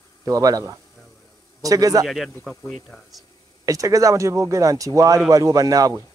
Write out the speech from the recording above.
Tewabalaba. Yali adduka kwetaasa. Ekitegeeza abantu beboogera nti waali waliwo bannaabwe.